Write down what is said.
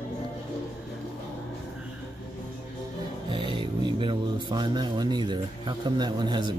Hey, we ain't been able to find that one either. How come that one hasn't